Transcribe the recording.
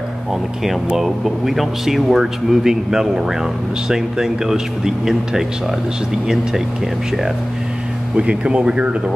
On the cam lobe, but we don't see where it's moving metal around. The same thing goes for the intake side. This is the intake camshaft. We can come over here to the